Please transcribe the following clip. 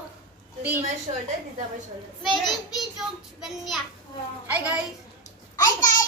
This is my shoulder, these are my shoulder. मेरी भी jokes बन्या. Hi guys. Hi guys.